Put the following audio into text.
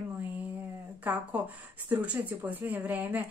I kako stručnjaci u poslednje vreme.